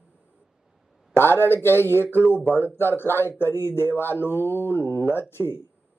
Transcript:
કારણ કે એકલું ભણતર કાંઈ કરી દેવાનું નથી.